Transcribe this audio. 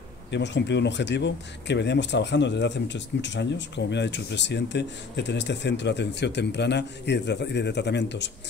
Hemos cumplido un objetivo que veníamos trabajando desde hace muchos, muchos años, como bien ha dicho el presidente, de tener este centro de atención temprana y de tratamientos.